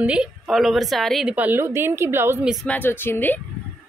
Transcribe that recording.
All over sari. ఇది పళ్ళు. దీనికి blouse miss match వచ్చింది.